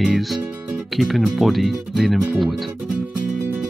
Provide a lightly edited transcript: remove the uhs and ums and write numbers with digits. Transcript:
Knees, keeping the body leaning forward.